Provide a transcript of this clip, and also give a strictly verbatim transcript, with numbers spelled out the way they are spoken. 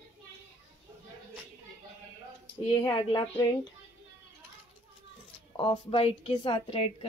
ये है अगला print, of white के साथ रेड।